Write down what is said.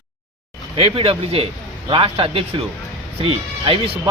APWJ రాష్ట్ర అధ్యక్షులు Shri IV.